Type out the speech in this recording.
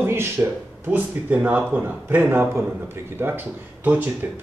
Više pustite napona, prenapona na prekidaču, to ćete